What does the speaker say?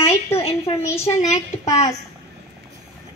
Right to Information Act pass.